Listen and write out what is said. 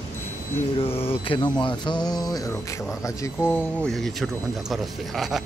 이렇게 넘어와서 이렇게 와가지고 여기 줄을 혼자 걸었어요.